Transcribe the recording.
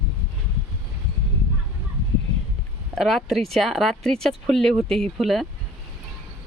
रात्रीच्याच फुलले होते ही फुलं.